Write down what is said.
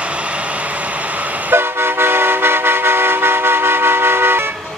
(no speech)